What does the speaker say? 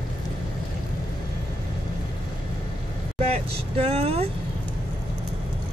Batch done.